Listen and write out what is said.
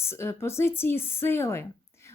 Позиції сили.